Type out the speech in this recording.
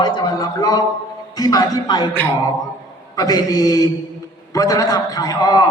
จะมาลำล่องที่มาที่ไปของประเพณี วัฒนธรรมขายอ้อ